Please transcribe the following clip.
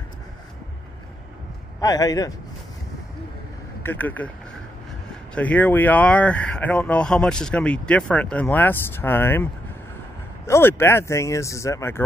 Hi, how you doing? Good, good, good. So here we are. I don't know how much is going to be different than last time. The only bad thing is that my girl.